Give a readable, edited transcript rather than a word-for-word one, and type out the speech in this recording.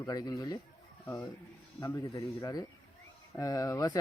கிடைக்கும்னு சொல்லி நம்பிக்கை தெரிவிக்கிறார். விவசாய.